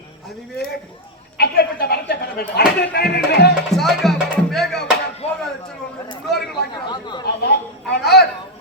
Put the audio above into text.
அதுவே அப்பேற்பட்ட வரத்தை பெற வேண்டும். வரத்தை பெற வேண்டும். சாகா வரம் வேகா உடல் போகாத செல்வம் முன்னோர்கள் வாங்கினார்கள். ஆமா. ஆனால்